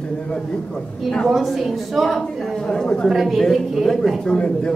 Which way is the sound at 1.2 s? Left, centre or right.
Centre.